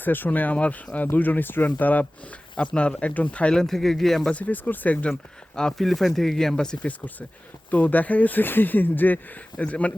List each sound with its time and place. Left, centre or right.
0.0 s speech: left; by 4.4 s centre
4.4 s speech: centre
5.5 s speech: centre